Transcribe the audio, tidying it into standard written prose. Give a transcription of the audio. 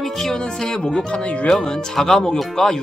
키우는 새에 목욕하는 유형은 자가목욕과